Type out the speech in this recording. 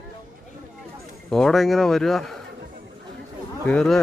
കോട ഇങ്ങനെ വരിക, കയറുക.